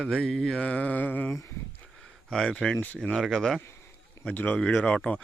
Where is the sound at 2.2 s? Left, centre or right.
Centre.